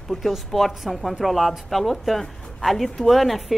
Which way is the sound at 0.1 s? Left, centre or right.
Centre.